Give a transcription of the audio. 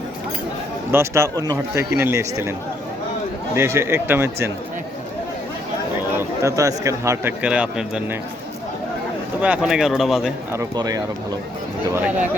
10টা অন্য হাট থেকে কিনে নিয়ে এসেছিলেন, দিয়ে এসে একটা বেচছেন। ও, তা তো আজকের হাট একেবারে আপনার জন্যে। তবে এখন 11টা বাজে, আরো পরে আরো ভালো হতে পারে।